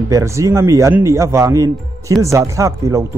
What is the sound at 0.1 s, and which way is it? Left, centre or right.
Speech, centre.